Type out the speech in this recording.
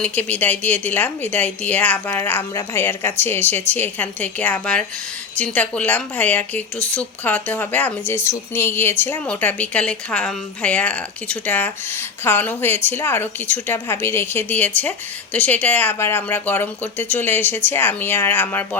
বিদায় দিয়ে দিলাম। বিদায় দিয়ে আবার আমরা ভাইয়ার কাছে এসেছি। এখান থেকে আবার চিন্তা করলাম ভাইয়াকে একটু স্যুপ খাওয়াতে হবে। আমি যে স্যুপ নিয়ে গিয়েছিলাম ওটা বিকালে ভাইয়া কিছুটা খাওয়ানো হয়েছিল, আরও কিছুটা ভাবি রেখে দিয়েছে। তো সেটাই আবার আমরা গরম করতে চলে এসেছি, আমি আর আমার।